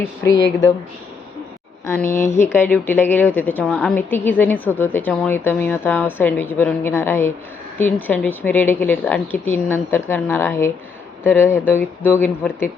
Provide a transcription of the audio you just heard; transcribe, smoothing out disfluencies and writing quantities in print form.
Free एकदम. आणि ही काय ड्युटीला गेले होते, त्याच्यामुळे आम्ही तिघीजणीच होतो. त्याच्यामुळे इथं मी आता सँडविच बनवून घेणार आहे. 3 सँडविच मी रेडी केले, आणखी 3 नंतर करणार आहे. तर हे दोघींवरती.